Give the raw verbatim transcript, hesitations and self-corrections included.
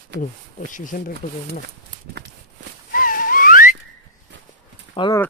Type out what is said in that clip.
Uh, esci sempre così, no. Allora.